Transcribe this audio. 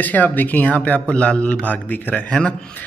जैसे आप देखिए यहाँ पे आपको लाल लाल भाग दिख रहा है ना।